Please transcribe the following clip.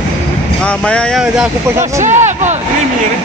Ah, mas aí a culpa já não é minha. Nem minha, né?